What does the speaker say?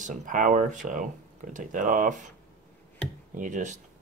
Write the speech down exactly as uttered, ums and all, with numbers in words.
Some power, so I'm gonna take that off. And you just